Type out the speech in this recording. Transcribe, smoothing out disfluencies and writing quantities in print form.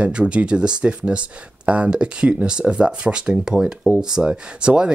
Due to the stiffness and acuteness of that thrusting point also. So I think